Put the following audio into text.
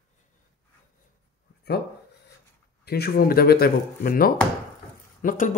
هكا كي نشوفوهم بداو يطيبوا منا نقلبوا.